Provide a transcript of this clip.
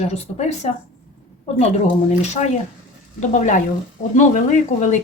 Розтопився, одно другому не мішає. Добавляю одну велику-велику.